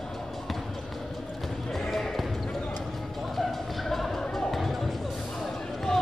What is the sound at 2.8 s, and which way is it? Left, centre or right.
Music, centre.